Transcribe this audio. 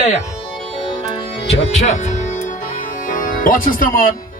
Yeah. Chop, chop. Watch this now, man.